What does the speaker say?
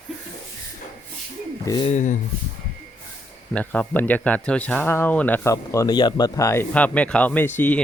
เด้อ นะครับ บรรยากาศเช้าๆ นะครับ ขออนุญาตมาถ่ายภาพแม่ขาวแม่ชี